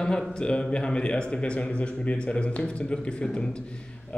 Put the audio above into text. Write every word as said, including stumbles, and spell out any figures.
Hat. Wir haben ja die erste Version dieser Studie zweitausendfünfzehn durchgeführt und